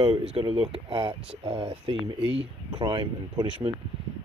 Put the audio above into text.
Is going to look at theme E, crime and punishment.